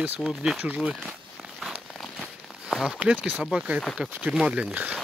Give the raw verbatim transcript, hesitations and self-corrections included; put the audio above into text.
Свой, где чужой. А в клетке собака — это как в тюрьма для них.